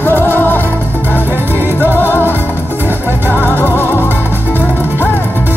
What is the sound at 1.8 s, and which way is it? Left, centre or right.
Music, left.